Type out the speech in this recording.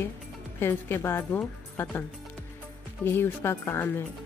फिर उसके बाद वो ख़त्म। यही उसका काम है।